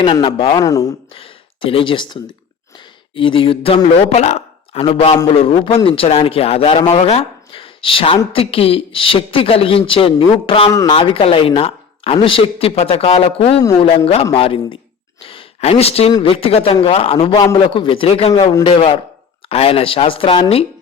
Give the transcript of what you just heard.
అన్న భావనను తెలియజేస్తుంది. ఇది యుద్ధం లోపల అణుబాంబులు రూపొందించడానికి ఆధారమవగా, శాంతికి శక్తి కలిగించే న్యూట్రాన్ నావికలైన అణుశక్తి పథకాలకు మూలంగా మారింది. ఐన్స్టీన్ వ్యక్తిగతంగా అణుబాంబులకు వ్యతిరేకంగా ఉండేవారు. ఆయన శాస్త్రాన్ని